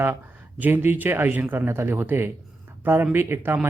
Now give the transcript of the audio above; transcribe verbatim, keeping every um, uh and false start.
जयंतीचे आयोजन करण्यात आले होते. प्रारंभी एकता.